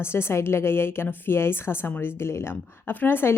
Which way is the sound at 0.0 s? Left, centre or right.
Left.